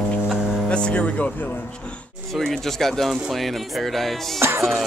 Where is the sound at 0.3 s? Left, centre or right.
Centre.